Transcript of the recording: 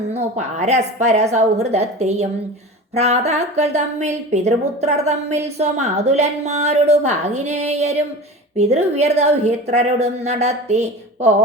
പാരസ്പര സൗഹൃദത്തെയും. ഭ്രാതാക്കൾ തമ്മിൽ പിതൃപുത്രർ തമ്മിൽ സ്വമാതുലന്മാരോടു ഭാഗിനേയരും പിതൃവ്യർദൗഹിത്രരോടും നടത്തി.